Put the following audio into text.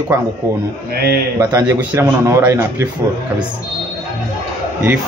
Kwanga ukuntu batangiye gushyiramo noneho line up iri full kabisa, iri.